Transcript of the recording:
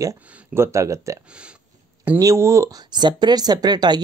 ಗೊತ್ತಾಗುತ್ತೆ. ನೀವು ಸೆಪ್ರೇಟ್ ಸೆಪ್ರೇಟಾಗಿ.